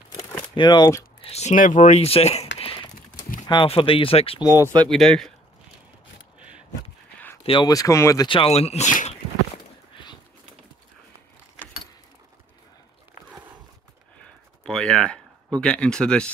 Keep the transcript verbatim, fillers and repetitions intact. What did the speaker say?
You know, it's never easy. Half of these explores that we do, they always come with a challenge. But yeah, we'll get into this.